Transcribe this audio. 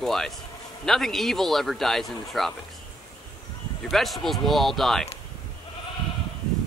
Wise. Nothing evil ever dies in the tropics. Your vegetables will all die.